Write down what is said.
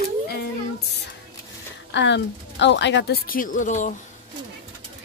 And oh, I got this cute little